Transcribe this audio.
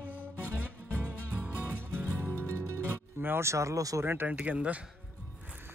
मैं और शार्लो सो रहे हैं टेंट के अंदर।